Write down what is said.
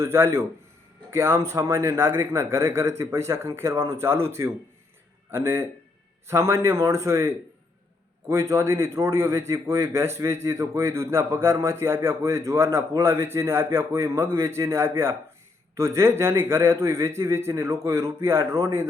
ચાલ્યો કે આમ સામાન્ય નાગરિકના ઘરે ઘરેથી પૈસા ખંખેરવાનું ચાલુ થયું અને સામાન્ય માણસોએ કોઈ ચોદીની ત્રોડીઓ વેચી, કોઈ ભેંસ વેચી, તો કોઈ દૂધના પગારમાંથી આપ્યા, કોઈ જુવારના પૂળા વેચીને આપ્યા, કોઈ મગ વેચીને આપ્યા. તો જે જેની ઘરે હતું એ વેચી વેચીને લોકોએ રૂપિયા ડ્રોની.